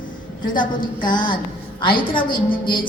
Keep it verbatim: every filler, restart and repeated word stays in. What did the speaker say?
그러다 보니까 아이들하고 있는 게.